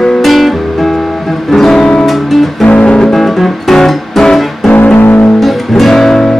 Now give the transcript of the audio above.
(no speech)